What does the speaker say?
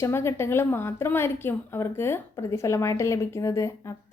വിഷമഘട്ടങ്ങൾ മാത്രമായിരിക്കും അവർക്ക് പ്രതിഫലമായിട്ട് ലഭിക്കുന്നത്.